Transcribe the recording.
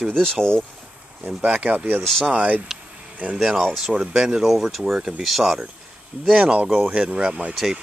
Through this hole and back out the other side, and then I'll sort of bend it over to where it can be soldered. Then I'll go ahead and wrap my tape.